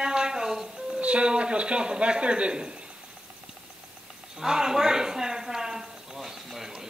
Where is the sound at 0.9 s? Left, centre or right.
Right.